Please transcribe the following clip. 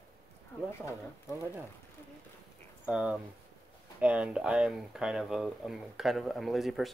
You don't have to hold on. Don't lay down. And I'm a lazy person.